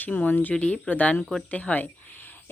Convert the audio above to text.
মঞ্জুরি প্রদান করতে হয়।